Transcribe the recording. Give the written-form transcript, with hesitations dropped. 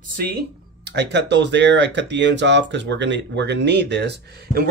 See, I cut those there. I cut the ends off because we're gonna need this. And